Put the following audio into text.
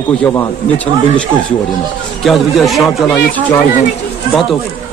لُکھ یِوان، ییٚتہِ چھَنہٕ بٔنٛگِش کٲنٛسہِ یور یِنَس۔ کیٛازِ وٕنکیٚس شاپ چلان، ییٚتہِ چھِ چایہِ ہُنٛد، بَتُک۔